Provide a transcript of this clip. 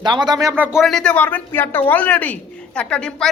দামাদামি আপনারা করে নিতে পারবেন। পেয়ারটা অলরেডি একটা ডিম।